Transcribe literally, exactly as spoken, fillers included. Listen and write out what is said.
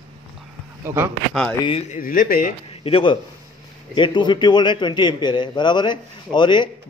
हाँ हाँ, रिले पे ये देखो, ये to fifty volt है, ट्वेंटी एम्पियर है, बराबर है। और ये।